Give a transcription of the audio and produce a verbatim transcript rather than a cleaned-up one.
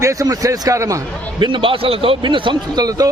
దేశంలో శ్రేయస్కరమా? భిన్న భాషలతో, భిన్న సంస్కృతులతో.